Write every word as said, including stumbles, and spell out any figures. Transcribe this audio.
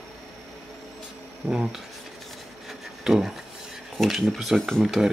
От. Хто хоче написати коментар.